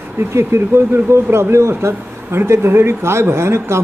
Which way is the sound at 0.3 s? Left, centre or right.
Right.